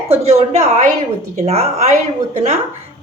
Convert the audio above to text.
கொஞ்சோண்டு ஆயில் ஊற்றிக்கலாம். ஆயில் ஊற்றுனா